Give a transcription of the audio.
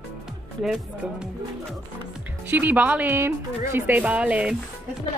Let's go. She be balling. She stay balling.